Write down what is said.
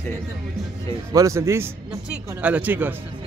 Sí. ¿Vos lo sentís? Los chicos. A los chicos.